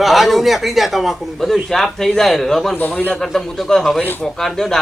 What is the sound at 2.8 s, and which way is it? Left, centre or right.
Speech, left.